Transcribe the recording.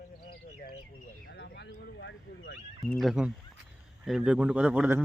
দেখুন এই বেগুনটা কত বড়, দেখুন।